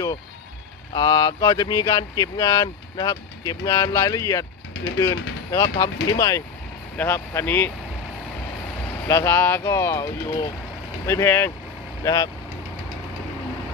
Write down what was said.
อยู่ ก็จะมีการเก็บงานนะครับ เก็บงานรายละเอียดอื่นๆนะครับทำสีใหม่ นะครับคันนี้ ราคาก็อยู่ไม่แพงนะครับ